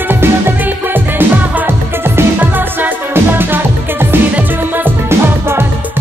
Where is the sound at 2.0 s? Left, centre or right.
Right.